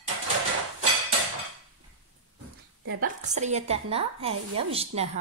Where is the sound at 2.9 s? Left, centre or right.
Centre.